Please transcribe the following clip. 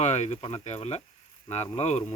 இது பண்ண தேவையில்ல. நார்மலாக ஒரு